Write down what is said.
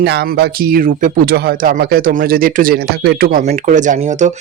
নাম বা কি রূপে পুজো হয়, তো আমাকে তোমরা যদি একটু জেনে থাকো একটু কমেন্ট করে জানিও তো।